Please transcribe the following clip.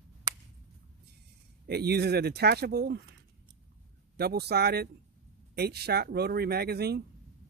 It uses a detachable, double-sided, 8-shot rotary magazine.